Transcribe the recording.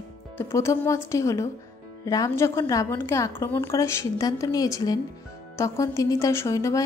তো প্রথম মতটি হলো, রাম যখন রাবণকে আক্রমণ করার সিদ্ধান্ত নিয়েছিলেন তখন তিনি তার সৈন্যবাহিনী।